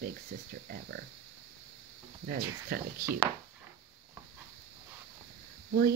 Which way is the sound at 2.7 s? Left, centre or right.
Right.